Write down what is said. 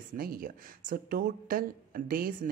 In a year. So total days in